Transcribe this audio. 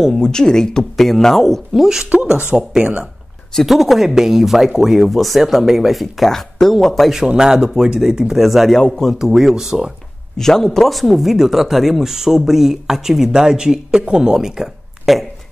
Como direito penal não estuda só pena. Se tudo correr bem e vai correr, você também vai ficar tão apaixonado por direito empresarial quanto eu sou. Já no próximo vídeo trataremos sobre atividade econômica.